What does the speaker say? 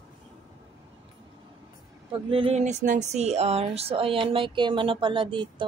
Paglilinis ng CR. So, ayan, may kema na pala dito.